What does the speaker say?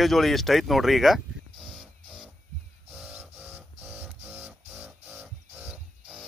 ಜೋಳಿ ಇಷ್ಟ ಐತ್ ನೋಡ್ರಿ ಈಗ.